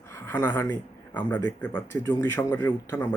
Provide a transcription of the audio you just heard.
হানাহানি আমরা দেখতে পাচ্ছি, জঙ্গি সংগঠনের উত্থান আমরা।